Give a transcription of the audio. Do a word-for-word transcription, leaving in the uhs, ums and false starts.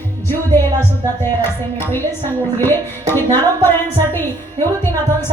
जीव द्यायला सुद्धा तयार असते. मी पहिलेच सांगून गेले की ज्ञानोबारायांसाठी, निवृत्तीनाथांसाठी.